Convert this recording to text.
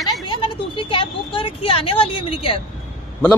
भैया मैंने दूसरी कैब बुक कर रखी है, आने वाली है मेरी कैब। मतलब।